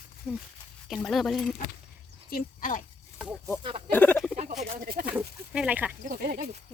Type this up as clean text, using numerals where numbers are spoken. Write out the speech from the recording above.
แก่นเบลเลอร์ไปเลย ชิมอร่อย ไม่เป็นไรค่ะ